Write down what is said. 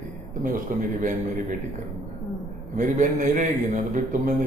तो मैं उसको मेरी बहन मेरी बेटी करूंगा। मेरी बहन नहीं रहेगी ना तो फिर तुम में।